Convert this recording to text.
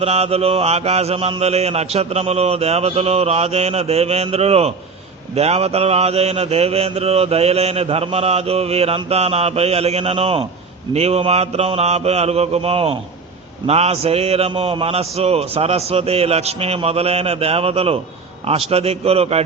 ఇంద్రాదులు, ఆకాశమందలి నక్షత్రములు, దేవతలు, రాజైన దేవేంద్రుడు, దేవతల రాజైన దేవేంద్రుడు, దయలేని ధర్మరాజు, వీరంతా నాపై అలిగినను నీవు మాత్రం నాపై అలుగకుము. నా శరీరము, మనస్సు, సరస్వతి, లక్ష్మి మొదలైన దేవతలు, అష్టదిక్కులు.